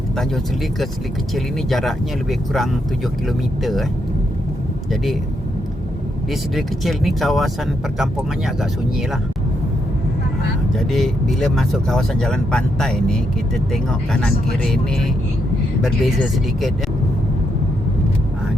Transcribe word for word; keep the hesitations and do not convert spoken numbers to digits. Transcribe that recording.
Tanjung Sedili ke Sedili Kecil ini jaraknya lebih kurang tujuh kilometer eh. Jadi di Sedili Kecil ni kawasan perkampungannya agak sunyi lah. Ha, jadi bila masuk kawasan jalan pantai ni, kita tengok kanan kiri ni berbeza sedikit eh. Ha,